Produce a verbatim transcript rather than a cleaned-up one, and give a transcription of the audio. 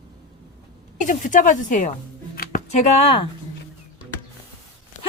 좀 붙잡아 주세요. 제가.